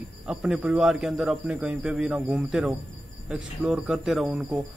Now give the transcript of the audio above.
अपने परिवार के अंदर अपने कहीं पे भी ना घूमते रहो, एक्सप्लोर करते रहो उनको।